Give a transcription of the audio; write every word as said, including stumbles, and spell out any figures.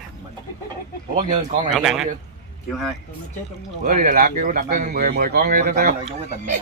Ủa bác Như con này Không đặng á. Triệu hai. Bữa đi Đà Lạt kêu đặt mười mười con đi theo.